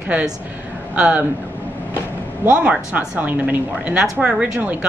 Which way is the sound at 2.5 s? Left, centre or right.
Centre.